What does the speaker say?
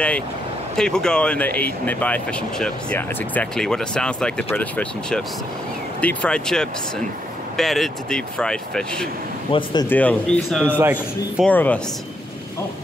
People go and they eat and they buy fish and chips. Yeah, it's exactly what it sounds like, the British fish and chips. Deep fried chips and battered deep fried fish. What's the deal? It's like four of us. Oh.